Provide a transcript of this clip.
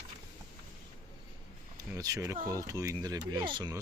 Evet, şöyle koltuğu indirebiliyorsunuz.